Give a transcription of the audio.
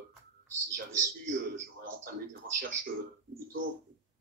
Si j'avais su, j'aurais entamé des recherches plus tôt.